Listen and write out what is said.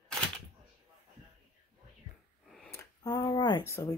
All right, so we